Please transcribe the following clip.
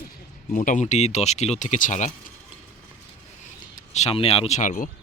মোটামুটি 10 কিলো থেকে ছাড়া, সামনে আরও ছাড়বো।